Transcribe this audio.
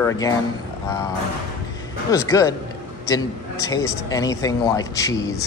Again, it was good. Didn't taste anything like cheese.